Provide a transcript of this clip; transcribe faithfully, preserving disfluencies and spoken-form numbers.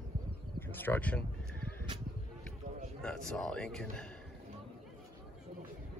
Construction. That's all Incan.